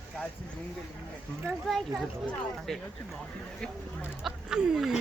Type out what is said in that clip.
Calze lunghe, lunghe. Sì.